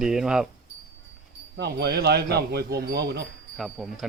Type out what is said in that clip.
ดีนะครับ น้ำห้วยหลายน้ำห้วยท่วมหัวพุ่นเนาะ ครับผม